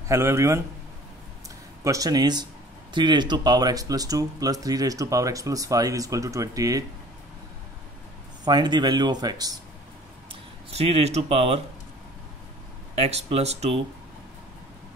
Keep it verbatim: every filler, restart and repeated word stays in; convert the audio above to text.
Hello everyone. Question is three raised to power x plus two plus three raised to power x plus five is equal to twenty-eight. Find the value of x. three raised to power x plus two.